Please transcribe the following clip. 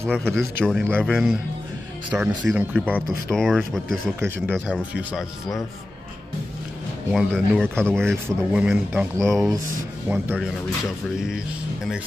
Left for this Jordan 11. Starting to see them creep out the stores, but this location does have a few sizes left. One of the newer colorways for the women, Dunk Lows, 130 on the resale for these. And they